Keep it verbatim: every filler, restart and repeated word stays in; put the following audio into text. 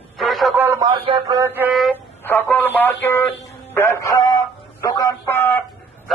যে সকল মার্কেট রয়েছে, সকল মার্কেট, ব্যবসা, দোকানপাট।